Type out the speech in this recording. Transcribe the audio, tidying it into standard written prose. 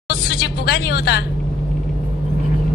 수집 구간이오다.